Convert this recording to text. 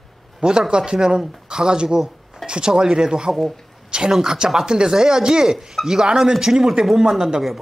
못할 것 같으면은 가가지고 주차 관리라도 하고 쟤는 각자 맡은 데서 해야지. 이거 안 하면 주님 올 때 못 만난다고 해봐.